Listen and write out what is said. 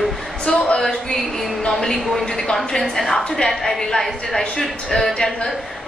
So we normally go into the conference, and after that I realized that I should tell her.